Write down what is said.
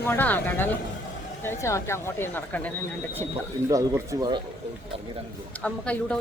ഇങ്ങോട്ടാ നടക്കണ്ടല്ലേ? ഞാൻ മറ്റേ അങ്ങോട്ടേ നടക്കണ്ടേന്ന് എന്റെ ചിന്ത. ഉണ്ട്, അത് കുറച്ച് ഇറങ്ങിയിട്ടാണ്. നമുക്ക് അതിലൂടെ.